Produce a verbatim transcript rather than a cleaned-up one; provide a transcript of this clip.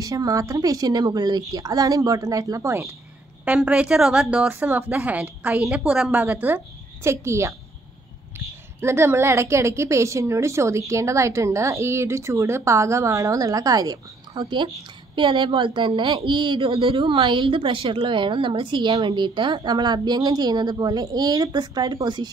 മാത്രം പേഷ്യൻ്റെ മുകളിൽ വെക്കുക. അതാണ് ഇമ്പോർട്ടൻ്റ് ആയിട്ടുള്ള point. Temperature over dorsum of the hand, കൈയിൻ്റെ പുറം ഭാഗത്ത് ചെക്ക് ചെയ്യുക. എന്നിട്ട് നമ്മൾ ഇടയ്ക്കിടയ്ക്ക് പേഷ്യൻറ്റിനോട് ചോദിക്കേണ്ടതായിട്ടുണ്ട് ഈ ഒരു ചൂട് പാകമാണോ എന്നുള്ള കാര്യം. ഓക്കെ, പിന്നെ അതേപോലെ തന്നെ ഈ ഒരു ഇതൊരു മൈൽഡ് പ്രഷറിൽ വേണം നമ്മൾ ചെയ്യാൻ വേണ്ടിയിട്ട്. നമ്മൾ അഭ്യംഗം ചെയ്യുന്നത് പോലെ ഏഴ് പ്രിസ്ക്രൈബ്ഡ് പൊസിഷൻ.